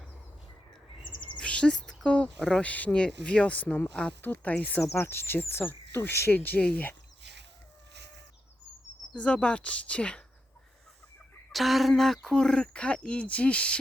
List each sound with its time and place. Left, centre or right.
1.4 s chirp: centre
2.0 s speech: centre
4.8 s speech: left
9.1 s speech: centre
11.5 s speech: centre